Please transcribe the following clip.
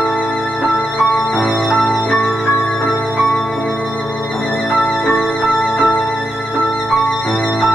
(no speech)